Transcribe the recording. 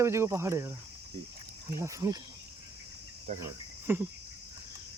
পাহাড়ে ওরা। কি? দেখো।